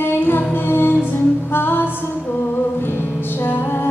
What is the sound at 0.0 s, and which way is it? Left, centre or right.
Music, left.